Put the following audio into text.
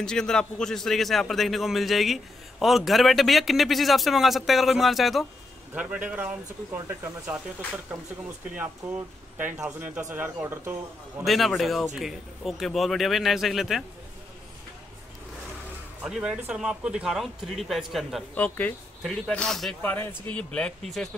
के अंदर आपको कुछ इस तरीके से यहाँ पर देखने को मिल जाएगी। और घर बैठे भैया कितने पीसेस आपसे मंगा सकते हैं अगर कोई मंगाना चाहे तो? घर बैठे अगर आप हमसे कोई कांटेक्ट करना चाहते हैं तो सर कम से कम उसके लिए आपको 10,000 या 10,000 का ऑर्डर तो देना पड़ेगा। ओके ओके, बहुत बढ़िया भैया, नेक्स्ट देख लेते हैं। अगली वैरायटी सर मैं आपको दिखा रहा हूँ 3D patch के अंदर। Okay. 3D patch में आप देख पा रहे हैं जैसे कि ये ब्लैक पीस है, इस पर।